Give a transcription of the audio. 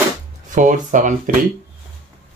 473.